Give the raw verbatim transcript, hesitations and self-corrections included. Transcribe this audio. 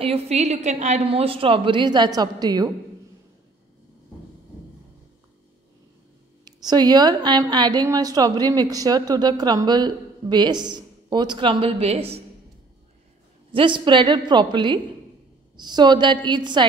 You feel you can add more strawberries, that's up to you. So here I am adding my strawberry mixture to the crumble base, oats crumble base. Just spread it properly so that each side